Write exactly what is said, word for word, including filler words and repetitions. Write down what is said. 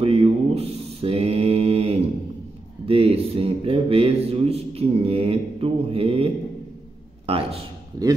O cem. D sempre é vezes os quinhentos reais, beleza?